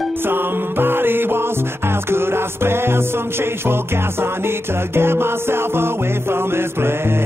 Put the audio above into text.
Somebody once asked, could I spare some change for gas? I need to get myself away from this place.